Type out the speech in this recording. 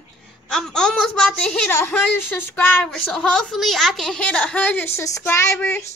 I'm almost about to hit 100 subscribers, so hopefully I can hit 100 subscribers.